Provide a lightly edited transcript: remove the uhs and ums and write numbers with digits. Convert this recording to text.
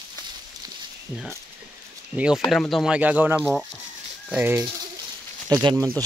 Ya. Ni-offer naman itong mga igagaw na mo kay daghan man to.